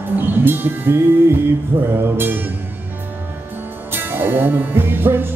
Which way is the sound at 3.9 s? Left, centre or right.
Right.